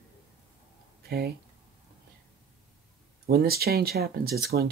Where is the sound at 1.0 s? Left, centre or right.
Right.